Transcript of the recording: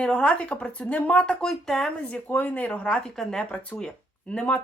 Нейрографіка працює. Нема такої теми, з якою нейрографіка не працює. Нема.